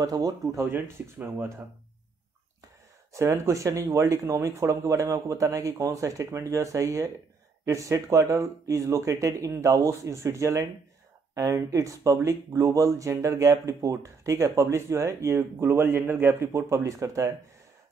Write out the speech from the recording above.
था वो 2006 में हुआ था। Seventh question is World Economic Forum के बारे में आपको बताना है कि कौन सा स्टेटमेंट जो है सही है। Its headquarter is located in Davos in Switzerland and its public global gender gap report, ठीक है, पब्लिश जो है ये global gender gap report publish करता है।